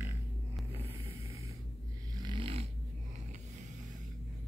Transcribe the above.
(no speech)